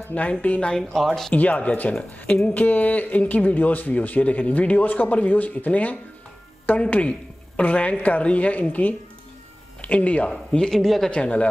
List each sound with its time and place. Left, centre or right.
0.1 s speech: left
0.8 s speech: centre
1.3 s speech: left
7.0 s a sound: left
7.6 s speech: left
10.7 s speech: centre
11.1 s speech: left